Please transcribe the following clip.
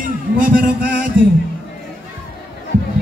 Wabarakatuh.